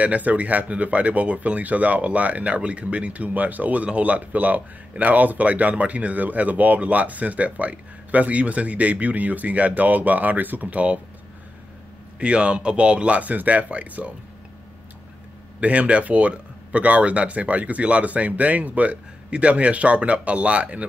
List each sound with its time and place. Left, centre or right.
0.0 s speech: right
12.2 s speech: right
15.6 s speech: right